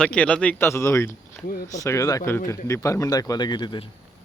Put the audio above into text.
केला तर एक तासाचा होईल सगळं दाखवलं तर, डिपार्टमेंट दाखवायला गेले तर.